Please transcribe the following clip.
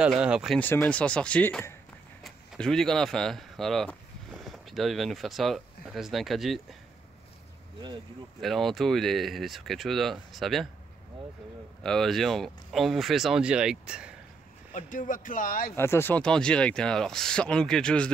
Hein, après une semaine sans sortie, je vous dis qu'on a faim. Hein. Voilà. Puis David va nous faire ça, reste d'un caddie. Et là, Anto, il est sur quelque chose là. Ça vient? Ouais, ça vient. Ah vas-y, on vous fait ça en direct. En direct live. Attention, t'es en direct, hein. Alors sors-nous quelque chose de.